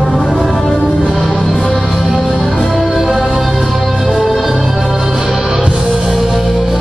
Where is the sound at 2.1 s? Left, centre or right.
Centre.